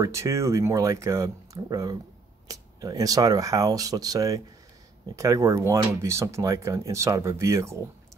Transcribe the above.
2 would be more like inside of a house, let's say. And category 1 would be something like inside of a vehicle.